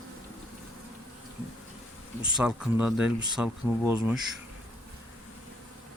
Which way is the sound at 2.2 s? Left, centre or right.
Centre.